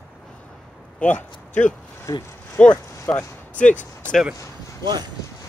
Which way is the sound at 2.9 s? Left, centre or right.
Left.